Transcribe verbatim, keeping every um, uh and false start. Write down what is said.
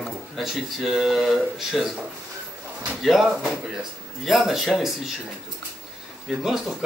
Значить, е, ще раз, я вам поясню. Я начальник слідчого відділу. Відносно.